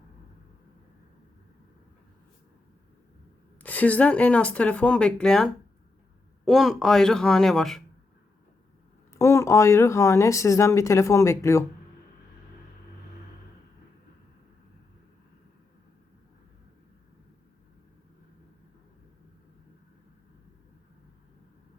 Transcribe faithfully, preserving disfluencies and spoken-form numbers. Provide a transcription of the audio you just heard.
Sizden en az telefon bekleyen on ayrı hane var. on ayrı hane sizden bir telefon bekliyor.